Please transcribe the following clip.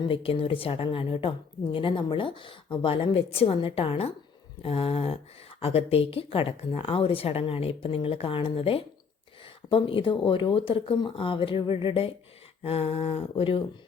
വെക്കുന്ന ഒരു ചടങ്ങാണ് കേട്ടോ. ഇങ്ങനെ നമ്മൾ വലം വെച്ച് വന്നിട്ടാണ് അകത്തേക്ക് കടക്കുന്നത്. ആ ഒരു ചടങ്ങാണ് ഇപ്പം നിങ്ങൾ കാണുന്നത്. അപ്പം ഇത് ഓരോരുത്തർക്കും അവരവരുടെ ഒരു.